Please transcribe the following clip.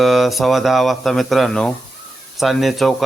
10:15 वाजता मित्रांनो चांदणी चौक.